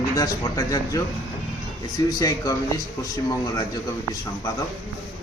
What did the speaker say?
Das Bhattacharya, SUCI communist Paschimbanga রাজ্য কমিটির সম্পাদক।